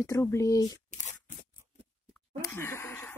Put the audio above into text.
Рублей.